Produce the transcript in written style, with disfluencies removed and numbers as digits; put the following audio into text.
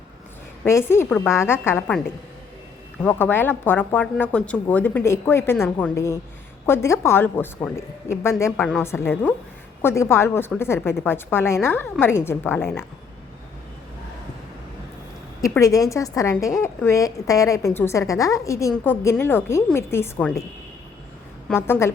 వేసి ఇప్పుడు బాగా కలపండి. ఒకవేళ పొరపాటున కొంచెం గోధుమ పిండి ఎక్కువ అయిపోయింది అనుకోండి, కొద్దిగా పాలు పోసుకోండి, ఇబ్బంది ఏం పడనవసరం లేదు. కొద్దిగా పాలు పోసుకుంటే సరిపోయింది, పచ్చి పాలైనా మరిగించిన పాలైనా. ఇప్పుడు ఇదేం చేస్తారంటే తయారైపోయింది చూసారు కదా, ఇది ఇంకో గిన్నెలోకి మీరు తీసుకోండి. మొత్తం కలిపి.